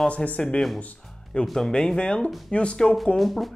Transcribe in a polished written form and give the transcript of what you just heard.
Nós recebemos, eu também vendo, e os que eu compro,